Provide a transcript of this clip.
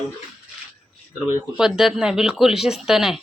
पद्धत नाही, बिलकुल शिस्त नाही.